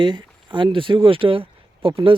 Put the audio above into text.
आणि दुसरी गोष्ट, पपनस.